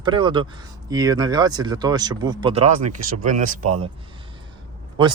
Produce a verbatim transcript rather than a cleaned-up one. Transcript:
Приладу і навігації для того, щоб був подразник і щоб ви не спали. Ось.